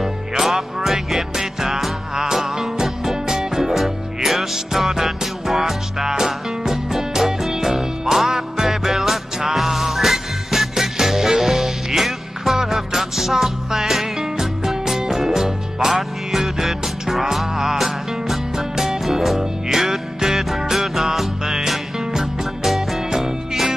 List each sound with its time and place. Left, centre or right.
0.0 s music: centre